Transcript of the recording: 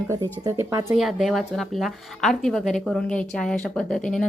कथेचे, तर ते पाचही अध्याय वाचून आपल्याला आरती वगैरे करून घ्यायची आहे अशा पद्धतीने.